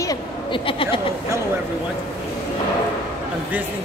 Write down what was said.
Hello, hello everyone. I'm visiting.